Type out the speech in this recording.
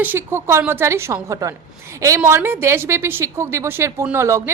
শিক্ষক কর্মচারী সংগঠন। এই মর্মে দেশব্যাপী শিক্ষক দিবসের পূর্ণ লগ্নে।